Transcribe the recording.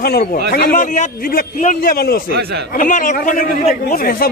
পৰা আমাৰ ইয়াত যিবিলাক খিলঞ্জীয়া মানুহ আছে, আমাৰ অৰ্থনীতিৰ বহুত হেঁচা।